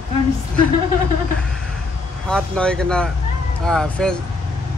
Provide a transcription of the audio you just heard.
Hat nohoi kena, face.